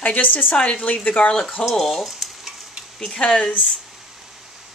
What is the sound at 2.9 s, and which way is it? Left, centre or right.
Speech, centre.